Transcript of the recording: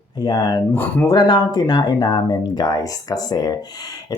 Ayan, mura lang ang kinain namin, guys, kasi.